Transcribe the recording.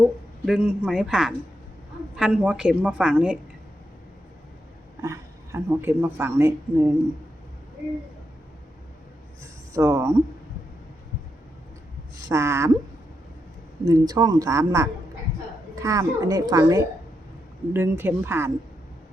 ดึงไหมผ่าน พันหัวเข็มมาฝั่งนี้ อ่ะพันหัวเข็มมาฝั่งนี้หนึ่ง สอง สาม หนึ่งช่องสามหลัก ข้ามอันนี้ฝั่งนี้ ดึงเข็มผ่าน